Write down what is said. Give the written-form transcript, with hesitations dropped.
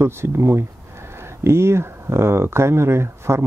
7 и камеры формата.